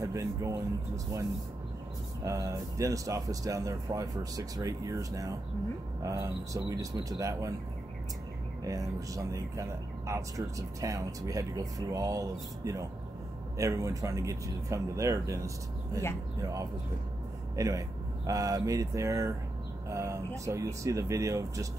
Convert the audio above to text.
Had been going to this one dentist office down there probably for 6 or 8 years now. So we just went to that one, and which is on the kind of outskirts of town. So we had to go through all of, you know, everyone trying to get you to come to their dentist and, you know, office. But anyway, made it there. So you'll see the video of just